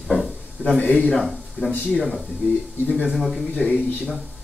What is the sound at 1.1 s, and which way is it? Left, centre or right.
Speech, centre.